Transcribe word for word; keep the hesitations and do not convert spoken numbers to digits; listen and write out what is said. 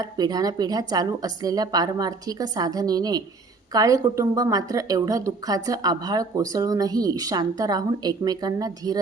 पिढ्यानपिढ्या चालू असलेल्या पारमार्थिक साधनेने काळे कुटुंब मात्र एवढं दुःखाचं आभाळ कोसळूनही शांत राहून एकमेकांना धीर.